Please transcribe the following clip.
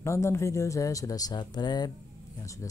nonton video saya, sudah subscribe, yang sudah.